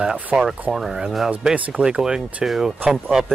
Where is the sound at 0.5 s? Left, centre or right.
Centre.